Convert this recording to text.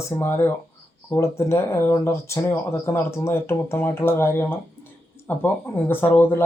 തുളസിമാലയോ കൂവളത്തിന്റെ കൊണ്ട് അർച്ചനയോ അതൊക്കെ നടത്തുന്നത് ഏറ്റവും ഉത്തമമായിട്ടുള്ള കാര്യമാണ്. അപ്പോൾ നിങ്ങൾക്ക് സർവ്വത്തിൽ.